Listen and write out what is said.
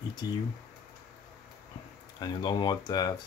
ETU, and you don't want to have